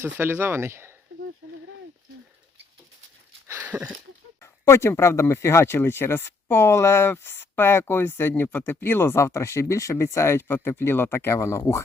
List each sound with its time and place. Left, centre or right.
0.0 s speech: right
3.6 s a sound: right
4.4 s speech: left